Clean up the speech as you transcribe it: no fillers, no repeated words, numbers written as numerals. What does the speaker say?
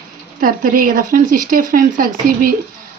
ತರ್ತರಿ ಆಗ್ಯದ ಫ್ರೆಂಡ್ಸ್. ಇಷ್ಟೇ ಫ್ರೆಂಡ್ಸ್ ಅಗಸಿ.